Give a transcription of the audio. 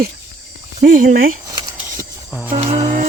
นี่เห็นไหม